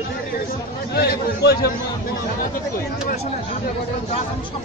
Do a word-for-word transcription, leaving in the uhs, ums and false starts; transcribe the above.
কই?